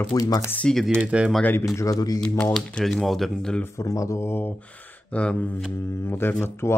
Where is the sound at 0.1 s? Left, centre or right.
Left.